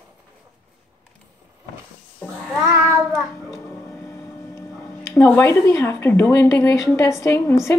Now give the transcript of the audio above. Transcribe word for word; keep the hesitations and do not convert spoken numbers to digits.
Now, why do we have to do integration testing?